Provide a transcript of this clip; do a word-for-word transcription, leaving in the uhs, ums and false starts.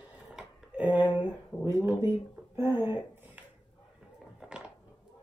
And we will be back.